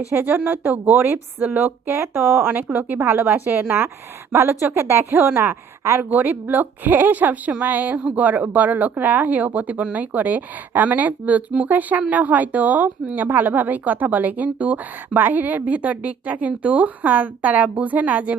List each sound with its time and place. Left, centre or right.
0.1 s a woman's voice: right
2.7 s a woman's voice: right
4.3 s a woman's voice: right
6.0 s a woman's voice: right